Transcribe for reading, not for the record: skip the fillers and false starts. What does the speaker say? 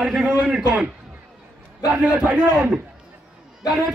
Gat tekɛ ɣöö ni kɔn. Gat tekɛ tuac ni rɔɔni. Gat tekɛ.